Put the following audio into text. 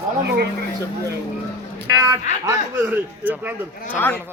8, 8 रुपये झाले. एक 8.